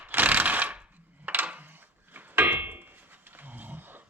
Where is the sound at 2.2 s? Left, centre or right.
Right.